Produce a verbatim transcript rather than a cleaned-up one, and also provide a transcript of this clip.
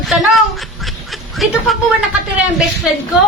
Tanong, dito pa po ba nakatira yung best friend ko?